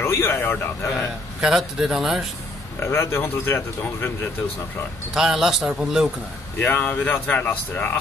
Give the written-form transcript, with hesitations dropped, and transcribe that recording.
Og jo, er i ordan, ja. Ja. Hvat høvdu tit annars? Vit høvdu 130 til 135 000 okkurt. Og tá er ein lastar upp undir lúkurnar? Ja, vit hava tvær lastir. Ja.